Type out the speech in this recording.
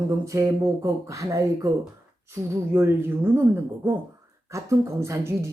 공동체 뭐 그 하나의 그 주로 열 이유는 없는 거고 같은 공산주의.